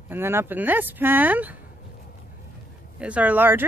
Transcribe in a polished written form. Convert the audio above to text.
And then up in this pen is our larger